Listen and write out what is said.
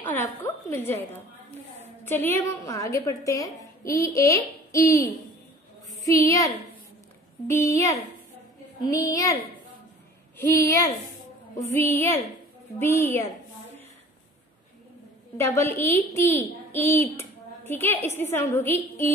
और आपको मिल जाएगा। चलिए अब हम आगे पढ़ते हैं। EAE, fear, dear, near, here, wear, beer. EET, eat, ठीक है, इसकी साउंड होगी।